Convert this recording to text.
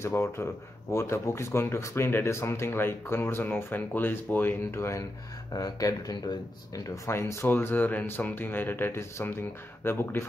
About what the book is going to explain, that is something like conversion of an college boy into an cadet into a fine soldier and something like that. That is something the book defines.